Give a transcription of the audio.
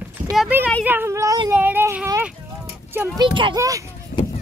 तो अभी गाइस हम लोग ले रहे हैं चंपी कर।